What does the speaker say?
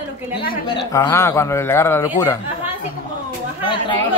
Ajá, cuando le agarra la locura. Ajá, así como, ajá.